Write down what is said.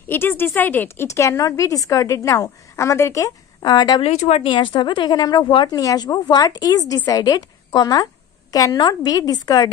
It is decided it can not be discarded now. আমাদেরকে WH word নিয়ে আসতে হবে, তো এখানে আমরা হোয়াট নিয়ে আসবো। What is decided comma can not be discarded.